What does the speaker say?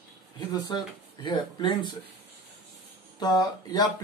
हे जसं हे प्लेन्स, तर या.